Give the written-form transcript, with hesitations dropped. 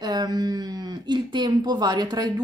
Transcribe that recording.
Il tempo varia tra i